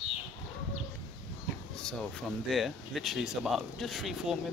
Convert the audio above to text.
So from there, literally it's about just 3-4 minutes.